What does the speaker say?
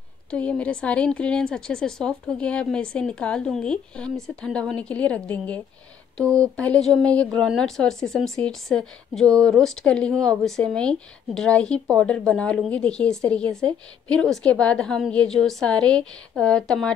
तो ये मेरे सारे इंग्रेडिएंट्स अच्छे से सॉफ्ट हो गया है। अब मैं इसे निकाल दूंगी और हम इसे ठंडा होने के लिए रख देंगे। तो पहले जो मैं ये ग्राउंडनट्स और सीसम सीड्स जो रोस्ट कर ली हूँ, अब उसे मैं ड्राई ही पाउडर बना लूँगी। देखिए इस तरीके से। फिर उसके बाद हम ये जो सारे टमाटर।